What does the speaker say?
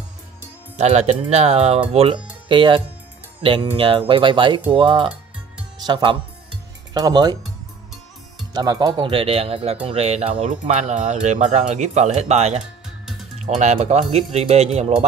Đây là chỉnh vô cái đèn vay vay váy của sản phẩm rất là mới. Đây mà có con rề đèn là con rề nào mà lúc man là rề ma răng là ghép vào là hết bài nha. Con này mà có ghép ribe như dòng lô.